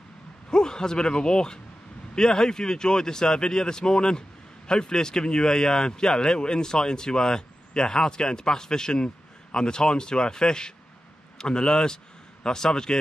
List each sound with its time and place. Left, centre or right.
0.5 s a man's voice: centre